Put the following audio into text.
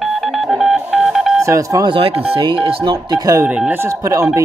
So as far as I can see, it's not decoding. Let's just put it on